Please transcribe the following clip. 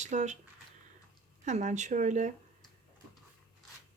Hemen şöyle.